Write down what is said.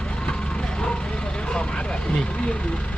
นี่